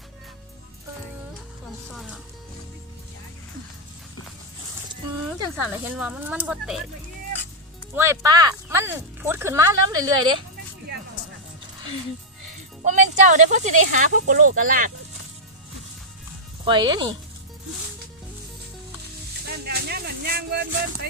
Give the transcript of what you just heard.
เออ ซ้อนๆ เนาะ จังซั่นล่ะ เห็นว่ามันบ่แตก โว้ยป้า มันผุดขึ้นมาเริ่มเรื่อยๆ เด้ บ่แม่นเจ้าเด้ เพราะสิได้หาพวกกะโหลกกะลาก ข่อยเด้นี่ นั่นเดี๋ยวนี้มันย่างเวินเวินไป